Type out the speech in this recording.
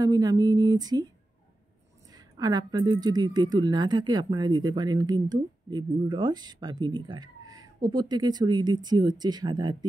আমি নামিয়ে নিয়েছি। আর আপনাদের যদি তেঁতুল না থাকে আপনারা দিতে পারেন কিন্তু লেবুর রস বা ভিনেগার। ওপর থেকে ছড়িয়ে দিচ্ছি হচ্ছে সাদা।